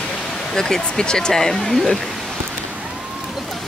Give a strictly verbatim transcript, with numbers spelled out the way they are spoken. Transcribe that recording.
Look, it's picture time. Look.